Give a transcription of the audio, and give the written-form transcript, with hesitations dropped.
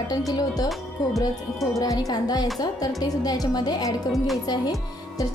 वाटण केलं होतं खोबरं आणि कांदा याचं, तर ते सुद्धा याच्यामध्ये ॲड करून घ्यायचं आहे. तर.